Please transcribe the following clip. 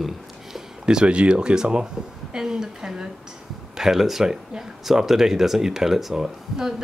This veggie, okay, some more? And the pellet. Pellets, right? Yeah. So after that, he doesn't eat pellets or what? No.